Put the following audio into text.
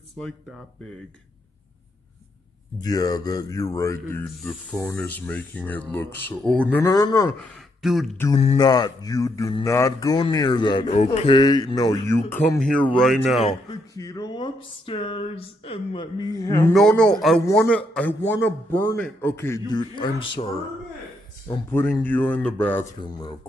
It's like that big. Yeah, that you're right, dude. The phone is making it look so. Oh, no, no, no, no. Dude, do not. You do not go near that, okay? No, you come here right now. Take the keto upstairs and let me handle No, I wanna burn it. Okay, dude, I'm sorry. Burn it. I'm putting you in the bathroom real quick.